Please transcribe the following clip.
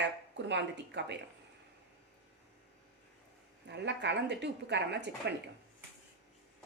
குருமா வந்து திக்காக போயிடும். நல்லா கலந்துட்டு உப்பு காரமாக செக் பண்ணிக்கோங்க.